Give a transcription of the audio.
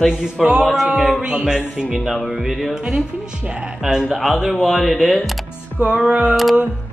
Thank you for watching and commenting in our videos. I didn't finish yet. And the other one it is Skoro.